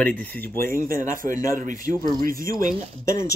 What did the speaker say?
This is your boy Ingven, and for another review, we're reviewing Ben &